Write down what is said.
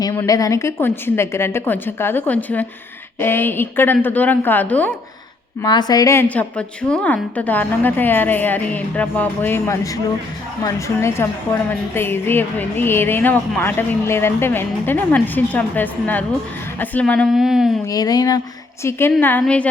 మేము ఉండేదానికి కొంచెం దగ్గర, అంటే కొంచెం కాదు, కొంచెం ఇక్కడంత దూరం కాదు, మా సైడే అని చెప్పొచ్చు. అంత దారుణంగా తయారయ్యారు. ఏంట్రా బాబోయ్, మనుషుల్నే చంపుకోవడం అంత ఈజీ అయిపోయింది. ఏదైనా ఒక మాట వినలేదంటే వెంటనే మనిషిని చంపేస్తున్నారు. అసలు మనము ఏదైనా chicken non veg.